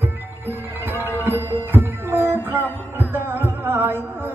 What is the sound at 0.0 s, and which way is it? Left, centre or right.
Music, right.